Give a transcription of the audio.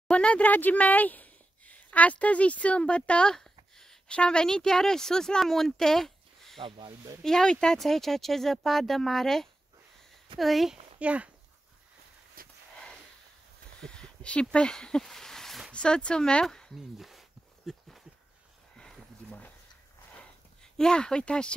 Bună, dragii mei! Astăzi e sâmbătă și am venit iarăși sus la munte. La Valberg. Ia uitați aici ce zăpadă mare. Îi, ia. Și pe soțul meu. Ninge. Ia uitați.